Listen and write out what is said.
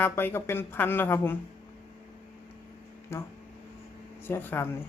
ไปก็เป็นพันนะครับผม เนาะ เสียขามนี่